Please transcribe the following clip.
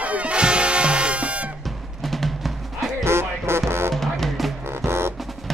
I hear you, Mike. I hear you.